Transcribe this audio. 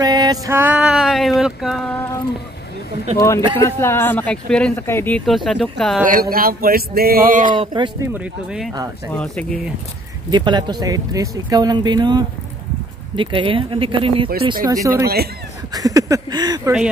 Yes, hi! Welcome! Oh, andito na sila. Maka-experience na kayo dito sa Ducal. Welcome, first day. Oh, first day mo dito eh. Ah, sige. Oh, sige. Hindi pala to sa E3. Ikaw lang, Bino. Hindi ka eh. Hindi ka rin E3 na, sorry. Ayan.